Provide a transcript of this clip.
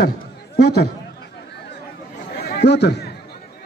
O'tir. O'tir.